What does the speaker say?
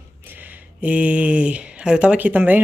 E aí eu tava aqui também.